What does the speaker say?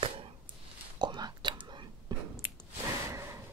그 고막 전문.